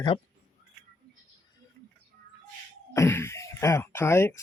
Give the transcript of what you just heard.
ครับ อ้าวท้าย